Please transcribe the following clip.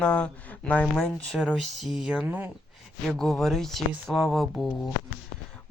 Найменше Росія. Ну, як говориться, і слава Богу.